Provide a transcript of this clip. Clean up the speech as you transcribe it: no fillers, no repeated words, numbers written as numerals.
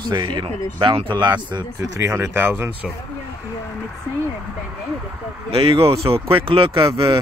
Say, you know, bound to last to 300,000. So there you go. So a quick look of